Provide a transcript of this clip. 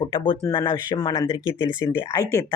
పుట్టబోతుందన్న విషయం మనందరికీ తెలిసిందే. అయితే.